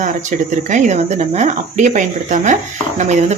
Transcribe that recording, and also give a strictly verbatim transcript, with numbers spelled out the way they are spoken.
அரைச்சி எடுத்திருக்கேன். இதை வந்து நம்ம அப்படியே பயன்படுத்தாமல் நம்ம இதை வந்து